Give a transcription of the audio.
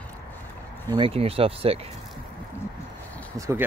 You're making yourself sick. Let's go get